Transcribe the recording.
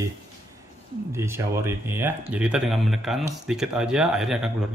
di shower ini ya. Jadi kita dengan menekan sedikit aja airnya akan keluar.